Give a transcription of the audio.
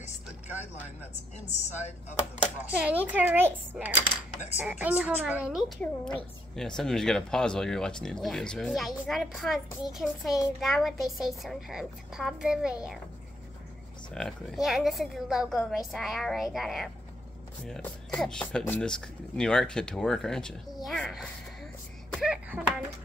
The guideline that's inside of the frosting. Okay, I need to erase now. Next, hold on, I need to erase. Yeah, sometimes you gotta pause while you're watching these videos, right? Yeah, you gotta pause. You can say that what they say sometimes. Pause the video. Exactly. Yeah, and this is the logo eraser I already got out. Yeah, you're just putting this new art kit to work, aren't you? Yeah. Hold on.